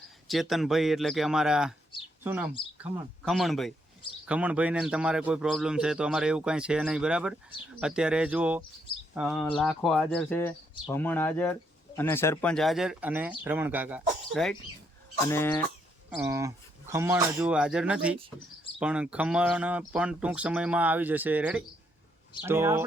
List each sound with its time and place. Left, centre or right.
0.3 s a man's voice: centre
16.0 s a man's voice: centre